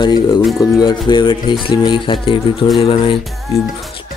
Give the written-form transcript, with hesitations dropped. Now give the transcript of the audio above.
उनको भी बहुत फेवरेट है, इसलिए मैगी खाते हैं। फिर थोड़ी देर बाद मैं क्यूब।